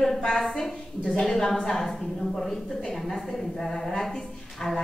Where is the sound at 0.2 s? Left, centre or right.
Centre.